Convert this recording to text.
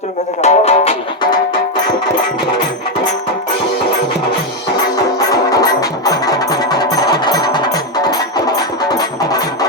(no speech)